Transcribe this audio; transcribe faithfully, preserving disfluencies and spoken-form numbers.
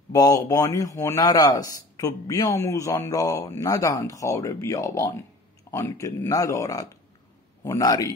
باغبانی هنر است تو بیاموز آن را، ندهند خار بیابان آن که ندارد هنری.